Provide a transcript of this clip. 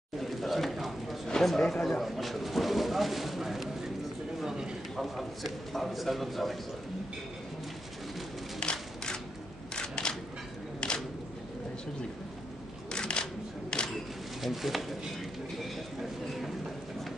Thank you.